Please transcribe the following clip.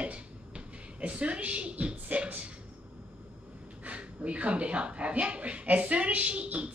As soon as she eats it, well, you come to help, have you? As soon as she eats